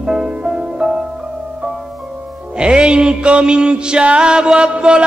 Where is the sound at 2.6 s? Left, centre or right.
Centre.